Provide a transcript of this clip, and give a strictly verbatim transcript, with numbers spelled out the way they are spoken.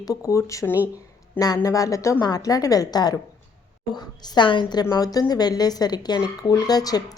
కూర్చుని నాన్న వాళ్ళతో మాట్లాడి వెళ్తారు. సాయంత్రం అవుతుంది వెళ్ళేసరికి అని కూల్గా చెప్తూ.